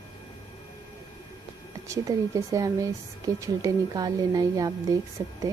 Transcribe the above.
अच्छी तरीके से हमें इसके छिलटे निकाल लेना है, ये आप देख सकते हैं।